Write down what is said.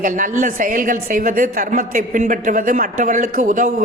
நல்ல செயல்கள் செய்வது, தர்மத்தை பின்பற்றுவது, மற்றவர்களுக்கு உதவுவது.